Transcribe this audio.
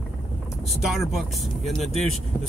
Starbucks in the dish. The